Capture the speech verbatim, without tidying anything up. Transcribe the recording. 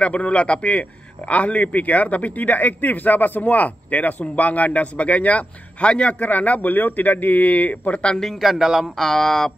Brunei, tapi ahli P K R tapi tidak aktif, sahabat semua, tiada sumbangan dan sebagainya, hanya kerana beliau tidak dipertandingkan dalam uh,